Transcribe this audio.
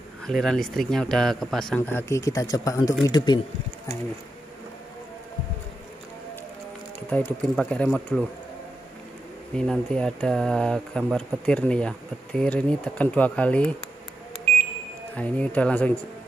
Aliran listriknya udah kepasang ke aki, kita coba untuk hidupin. Nah, ini kita hidupin pakai remote dulu. Ini nanti ada gambar petir nih ya, petir ini tekan dua kali. Nah, ini udah langsung.